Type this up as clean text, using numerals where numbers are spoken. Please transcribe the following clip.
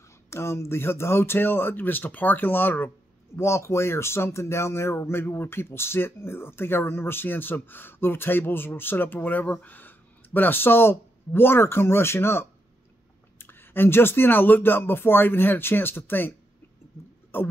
The hotel, just a parking lot or a walkway or something down there, or maybe where people sit. I think I remember seeing some little tables were set up or whatever. But I saw water come rushing up. And just then I looked up before I even had a chance to think. A